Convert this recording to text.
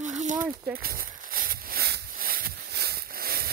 More sticks.